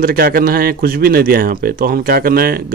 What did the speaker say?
अंदर क्या करना है, कुछ भी नहीं दिया है यहाँ पे, तो हम क्या करना है,